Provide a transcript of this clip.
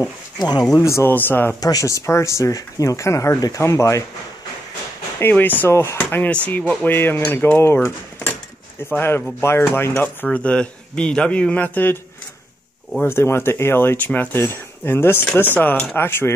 Want to lose those precious parts. They're, you know, kind of hard to come by. Anyway, so I'm going to see what way I'm going to go, or if I have a buyer lined up for the BEW method, or if they want the ALH method. And this actuator.